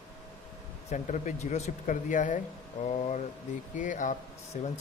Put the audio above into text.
Centre पे 0 shift कर दिया है और देखिए आप 7।